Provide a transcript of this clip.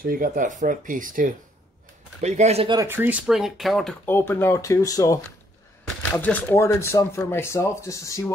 So you got that front piece too. But you guys, I got a Treespring account to open now too, so I've just ordered some for myself just to see